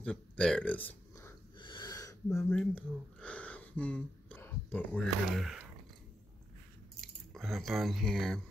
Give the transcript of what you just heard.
There it is. My rainbow. But we're gonna hop on here.